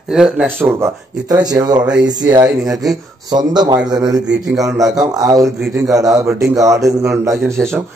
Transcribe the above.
Next കൊടുക്കുക. ഇത്ര ചെയ്യുന്നത് വളരെ ഈസിയായി നിങ്ങൾക്ക് സ്വന്തമായിട്ട് തന്നെ ഒരു ഗ്രീറ്റിംഗ് കാർഡ് ഉണ്ടാക്കാം. ആ ഒരു ഗ്രീറ്റിംഗ് കാർഡ്, ആ വെഡിങ് കാർഡ് നിങ്ങൾ ഉണ്ടാക്കിയതിനു ശേഷം